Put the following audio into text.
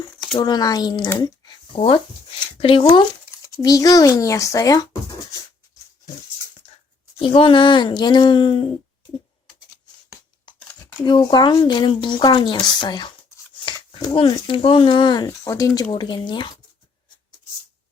요런 아이 있는 곳. 그리고 위그윙이었어요. 이거는 얘는 요광, 얘는 무광이었어요. 그리고 이거는 어딘지 모르겠네요.